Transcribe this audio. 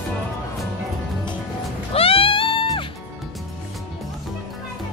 와!